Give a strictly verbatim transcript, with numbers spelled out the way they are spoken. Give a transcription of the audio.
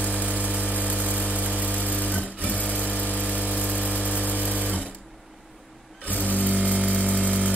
(no speech)